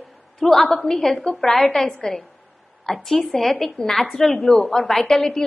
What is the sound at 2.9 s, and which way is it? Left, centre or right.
A woman's voice, centre.